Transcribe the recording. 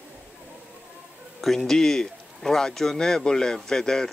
Quindi ragionevole vedere.